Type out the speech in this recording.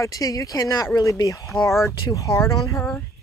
Too, you cannot really be too hard on her.